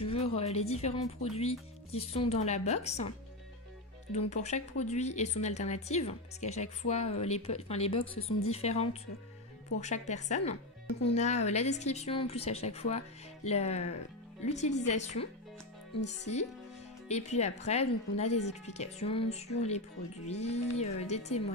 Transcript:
Sur les différents produits qui sont dans la box. Donc pour chaque produit et son alternative, parce qu'à chaque fois les box sont différentes pour chaque personne. Donc on a la description plus à chaque fois l'utilisation ici. Et puis après, donc on a des explications sur les produits, des témoignages.